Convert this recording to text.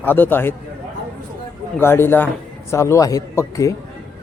आदत आहेत, गाडीला चालू आहेत पक्के.